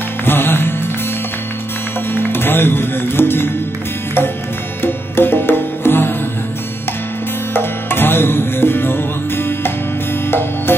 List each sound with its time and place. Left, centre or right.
0.2 s music: left
2.1 s music: left
4.8 s music: left
7.5 s music: left
10.7 s music: left